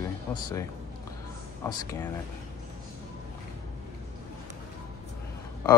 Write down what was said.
Let's see. I'll scan it.